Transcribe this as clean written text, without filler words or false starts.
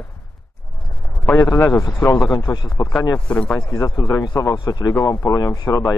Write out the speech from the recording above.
Panie trenerze, przed chwilą zakończyło się spotkanie, w którym pański zespół zremisował z trzecioligową Polonią Środa.